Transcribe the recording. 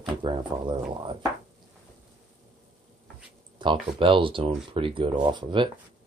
My grandfather alive. Taco Bell's doing pretty good off of it.